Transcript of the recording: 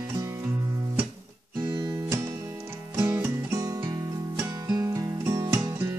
(no speech)